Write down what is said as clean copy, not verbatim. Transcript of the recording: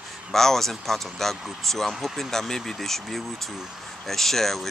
But I wasn't part of that group, so I'm hoping that maybe they should be able to share with.